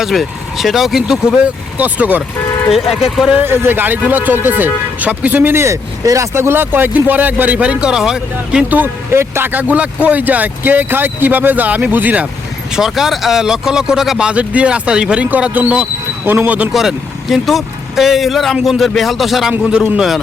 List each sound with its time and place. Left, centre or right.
0.0 s speech: centre
1.8 s speech: right
2.7 s speech: centre
3.4 s speech: right; by 8.6 s centre
8.7 s speech: right
12.7 s speech: centre; by 16.6 s right
16.7 s speech: centre
19.6 s speech: centre